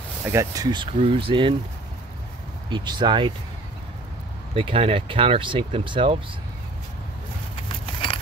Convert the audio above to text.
I got two screws in each side. They kind of countersink themselves.